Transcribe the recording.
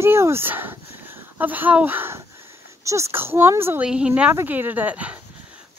Videos of how just clumsily he navigated it.